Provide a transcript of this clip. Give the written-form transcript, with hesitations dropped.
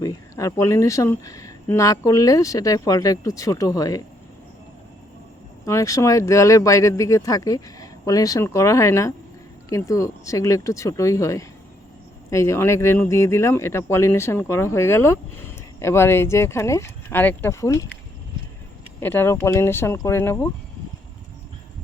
আর pollination না করলে সেটা ফলটা একটু ছোট হয়। অনেক সময় দেওয়ালের বাইরের দিকে থাকে, পলিনেশন করা হয় না, কিন্তু সেগুলো একটু ছোটই হয়। এই যে অনেক রেণু দিয়ে দিলাম, এটা পলিনেশন করা হয়ে গেল। এবার এই যে এখানে আরেকটা ফুল, এটারও পলিনেশন করে নেব।